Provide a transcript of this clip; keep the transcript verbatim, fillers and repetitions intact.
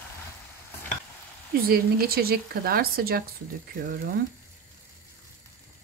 Üzerini geçecek kadar sıcak su döküyorum.